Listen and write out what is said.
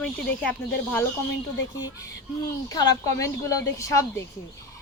কমেন্টই দেখি, আপনাদের ভালো কমেন্টও দেখি, খারাপ কমেন্টগুলোও দেখি, সব দেখি।